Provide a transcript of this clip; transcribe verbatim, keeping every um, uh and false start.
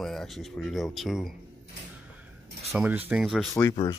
Actually, it's pretty dope too. Some of these things are sleepers.